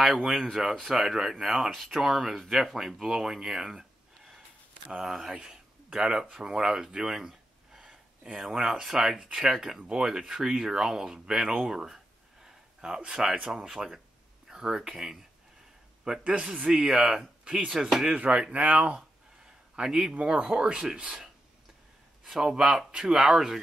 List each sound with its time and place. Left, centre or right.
0.1 s speech: centre
18.1 s speech: right
18.9 s a sound: centre
20.2 s speech: centre